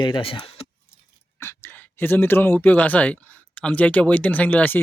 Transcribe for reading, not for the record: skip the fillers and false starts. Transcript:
आहेत अशा. ह्याचा मित्रांनो उपयोग असा आहे, आमच्या एका वैद्याने सांगितलं अशी.